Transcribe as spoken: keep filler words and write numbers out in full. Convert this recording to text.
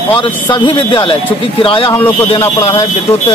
और सभी विद्यालय, चूंकि किराया हम लोग को देना पड़ा है, विद्युत।